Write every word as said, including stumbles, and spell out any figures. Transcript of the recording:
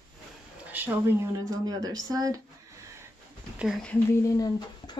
Shelving units on the other side. Very convenient and